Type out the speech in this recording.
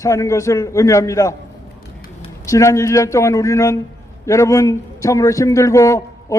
사는 것을 의미합니다. 지난 1년 동안 우리는 여러분 참으로 힘들고